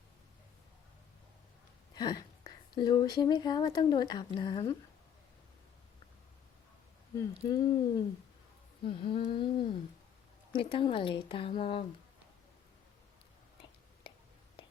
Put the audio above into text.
ค่ะ รู้ใช่ไหมคะว่าต้องโดนอาบน้ำ อือหือ อือหือ ไม่ต้องมาเหลตามอง